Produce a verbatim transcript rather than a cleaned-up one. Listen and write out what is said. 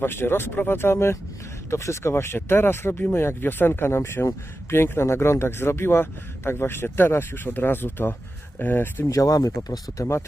Właśnie rozprowadzamy. To wszystko właśnie teraz robimy, jak wiosenka nam się piękna na grądach zrobiła, tak właśnie teraz już od razu to e, z tym działamy po prostu tematy.